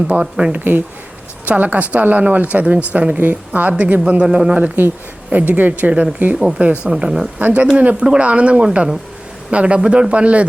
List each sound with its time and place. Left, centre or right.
0.1 s speech: centre
0.5 s speech: right
4.2 s a man's voice: centre
5.3 s a man's voice: right
6.9 s speech: centre
7.3 s a man's voice: right